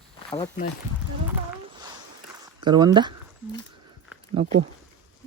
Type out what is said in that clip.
आलाच नाही. करवंदा नको.